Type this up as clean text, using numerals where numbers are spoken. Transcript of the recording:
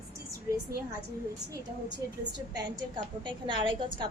Stitch dress নিয়ে হাজির হয়েছি। এটা হচ্ছে ড্রেসটার প্যান্টের কাপড়টা, এখানে 2.5 গজ।